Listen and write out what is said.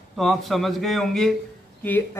तो आप समझ गए होंगे कि।